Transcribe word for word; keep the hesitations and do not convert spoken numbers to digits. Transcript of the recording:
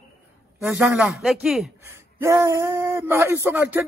Les gens là. Les qui? Yeah, mais ils sont en train.